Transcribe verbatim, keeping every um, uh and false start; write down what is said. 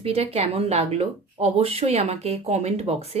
রেসিপিটা কেমন লাগলো অবশ্যই আমাকে কমেন্ট বক্সে।